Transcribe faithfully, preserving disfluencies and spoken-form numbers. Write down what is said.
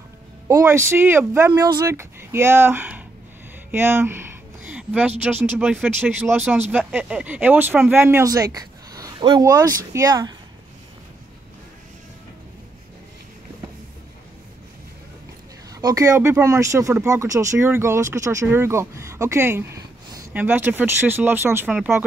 Oh, I see. That music. Yeah. Yeah. That's Justin Timberlake, Future Sexy Love Songs. It, it, it was from That Music. Oh, it was? Yeah. Okay, I'll be part myself for the Paw Patrol. So here we go. Let's get started. So here we go. Okay. And that's the Future Sexy Love Songs from the Paw.